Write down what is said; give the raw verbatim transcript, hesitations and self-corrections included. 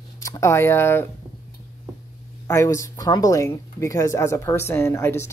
I, uh, I was crumbling because as a person, I just